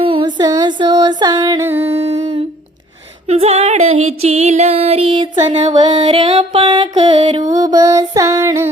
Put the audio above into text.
ससोसाण. झाड हे चिलरी चनवर पाखरू बसाण.